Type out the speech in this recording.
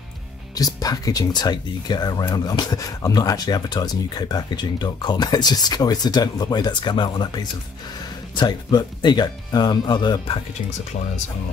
Just packaging tape that you get around. I'm not actually advertising ukpackaging.com. It's just coincidental the way that's come out on that piece of tape. But there you go. Other packaging suppliers are